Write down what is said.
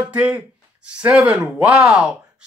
27. Wow.